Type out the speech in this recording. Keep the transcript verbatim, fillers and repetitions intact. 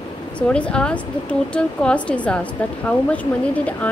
So what is asked? The total cost is asked, that how much money did